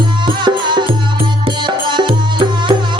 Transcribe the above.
मतवाला।